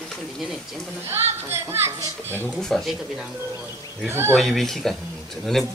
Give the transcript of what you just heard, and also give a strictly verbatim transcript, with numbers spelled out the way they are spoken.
Kundi nyene je mbona kumfasha. Nagugufasha. Mbega birangoye. Ibikugoye ibiki gantuze none?